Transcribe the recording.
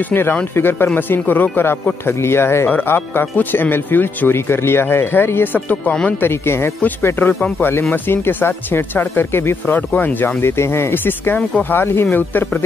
उसने round figure पर machine को रोककर आपको ठग लिया है और आपका कुछ ml fuel चोरी कर लिया है। खैर ये सब तो कॉमन तरीके हैं। कुछ पेट्रोल पंप वाले मशीन के साथ छेड़छाड़ करके भी फ्रॉड को अंजाम देते हैं। इस स्कैम को हाल ही में उत्तर प्रदेश।